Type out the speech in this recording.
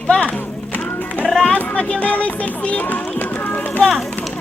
Два. Раз, нахилилися всі. Два.